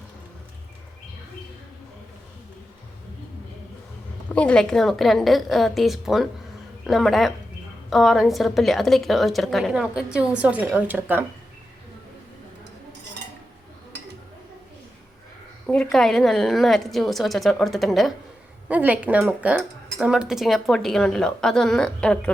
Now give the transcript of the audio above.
ഇതിലേക്ക് നമുക്ക് 2 ടീസ്പൂൺ നമ്മുടെ ഓറഞ്ച് സിറപ്പില്ലേ, അതിലേക്ക് ഒഴിച്ചെടുക്കാം. നമുക്ക് ജ്യൂസ് ഒഴിച്ചെടുക്കാം. ഈ ഒരു കയ്യിൽ നന്നായിട്ട് ജ്യൂസ് ഒഴിച്ച് കൊടുത്തിട്ടുണ്ട്. ഇതിലേക്ക് നമുക്ക് നമ്മൾ എടുത്ത് വെച്ചിരിക്കുന്ന പൊടികളുണ്ടല്ലോ, അതൊന്ന് ഇളക്കി.